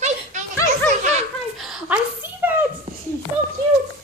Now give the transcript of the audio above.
Hi, hi, hi, hi. I see that. So cute.